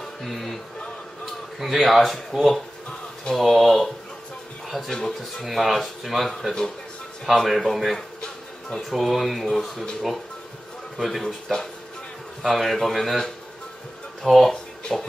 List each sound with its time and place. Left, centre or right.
0.0 s music: centre
1.6 s speech: centre
7.2 s speech: centre
8.2 s music: left
8.9 s speech: centre
11.1 s speech: centre
14.2 s speech: centre
14.5 s a sound: centre